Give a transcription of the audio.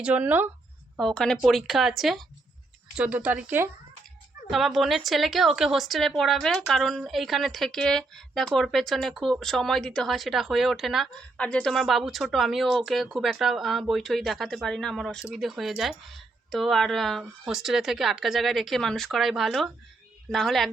জন্য ওখানে পরীক্ষা আছে 14 তারিখে। তো আমার বোনের ছেলেকে ওকে হোস্টেলে পড়াবে, কারণ এইখানে থেকে দেখো ওর পেছনে খুব সময় দিতে হয়, সেটা হয়ে ওঠে না। আর যেহেতু আমার বাবু ছোটো, আমিও ওকে খুব একটা বই টই দেখাতে পারি না, আমার অসুবিধে হয়ে যায়। তো আর হোস্টেলে থেকে আটকা জায়গায় রেখে মানুষ করাই ভালো, না হলে।